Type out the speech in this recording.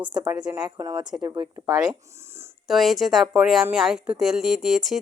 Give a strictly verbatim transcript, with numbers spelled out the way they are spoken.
বুঝতে পারে যে না, এখন আমার ছেলের বউ একটু পারে। তো এই যে তারপরে আমি আরেকটু তেল দিয়ে দিয়েছি।